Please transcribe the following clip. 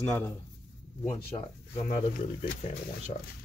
Not a one shot, because I'm not a really big fan of one shot.